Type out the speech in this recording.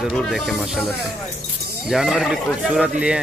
ज़रूर देखें माशाल्लाह से। जानवर भी खूबसूरत लिए हैं।